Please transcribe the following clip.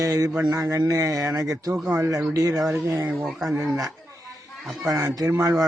இது பண்ணாங்கன்னு எனக்கு தூக்கம் இல்லை, விடிகிற வரைக்கும் உட்காந்துருந்தேன். அப்போ நான் திருமால்.